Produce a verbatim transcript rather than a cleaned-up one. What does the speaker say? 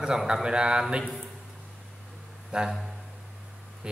Cái dòng camera an ninh đây.